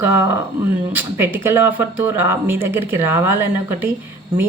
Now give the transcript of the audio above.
ఒక పెటికల్ ఆఫర్తో మీ దగ్గరికి రావాలని ఒకటి, మీ.